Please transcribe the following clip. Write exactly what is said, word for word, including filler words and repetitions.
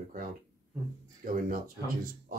The crowd going nuts, which is.